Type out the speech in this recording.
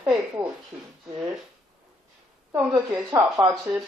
背部挺直。动作诀窍：保持。